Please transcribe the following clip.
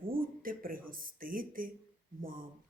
Будьте пригостити мам.